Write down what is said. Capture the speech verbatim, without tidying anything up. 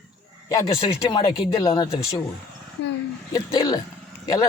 ಯಾಕೆ ಸೃಷ್ಟಿ ಮಾಡೋಕ್ಕಿದ್ದಿಲ್ಲ ಅನ್ನೋ ಶಿವ? ಹ್ಮ್. ಇತ್ತಿಲ್ಲ ಎಲ್ಲ.